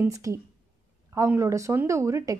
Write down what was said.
அவங்களோட சொந்த ஊர்.